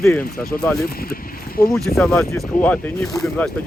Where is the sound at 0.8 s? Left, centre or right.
Left.